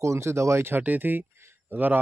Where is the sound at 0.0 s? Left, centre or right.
Right.